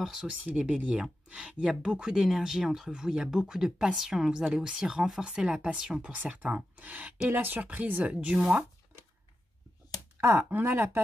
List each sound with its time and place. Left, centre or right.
0.0 s speech: centre
10.5 s speech: right